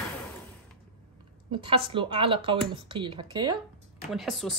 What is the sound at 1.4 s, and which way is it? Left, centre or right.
Speech, centre.